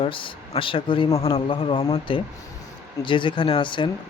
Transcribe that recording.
আশা করি মহান আল্লাহর রহমতে যে যেখানে আছেন।